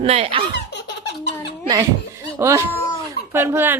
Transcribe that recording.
ไหนเอา ไหนโอ้ย เพื่อนเพื่อน